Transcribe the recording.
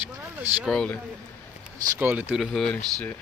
Scrolling through the hood and shit.